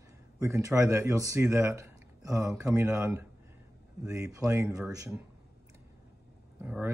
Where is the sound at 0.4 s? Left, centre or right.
Centre.